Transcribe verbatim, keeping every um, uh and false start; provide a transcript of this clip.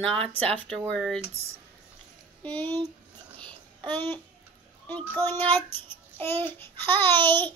Knots afterwards. Mm, um, go not uh, hi.